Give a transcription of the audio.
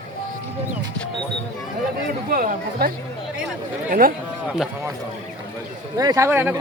না। সাগর।